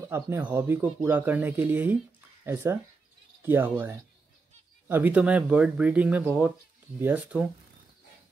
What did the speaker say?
अपने हॉबी को पूरा करने के लिए ही ऐसा किया हुआ है। अभी तो मैं बर्ड ब्रीडिंग में बहुत व्यस्त हूँ।